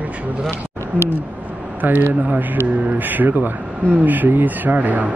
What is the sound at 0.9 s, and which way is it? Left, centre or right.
Speech, left.